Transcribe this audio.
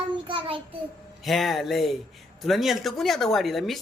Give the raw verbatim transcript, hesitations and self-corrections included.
करायचं. ह्या लय तुला नेलतं कोणी आता वाडीला? मी.